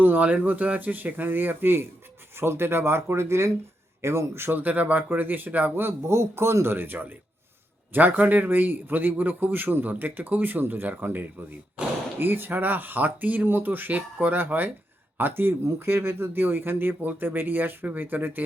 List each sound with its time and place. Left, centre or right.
0.0 s a man's voice: right
4.4 s a man's voice: right
5.7 s speech: right
6.1 s a man's voice: right